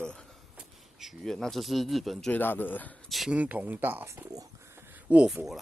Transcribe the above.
许愿。那这是日本最大的青铜大佛，卧佛啦。